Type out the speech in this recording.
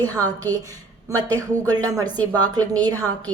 ಹಾಕಿ ಮತ್ತು ಹೂಗಳನ್ನ ಮಡಿಸಿ ಬಾಗ್ಲಿಗೆ ನೀರು ಹಾಕಿ.